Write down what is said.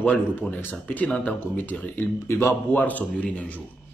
On va lui répondre avec ça. Petit n'entend il va boire son urine un jour.